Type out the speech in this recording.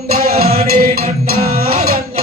தானே நன்னா.